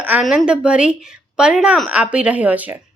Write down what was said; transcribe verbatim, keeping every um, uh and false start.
આનંદભરી પરિણામ આપી રહ્યો છે.